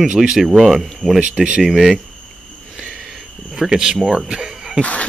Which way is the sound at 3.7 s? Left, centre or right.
Right.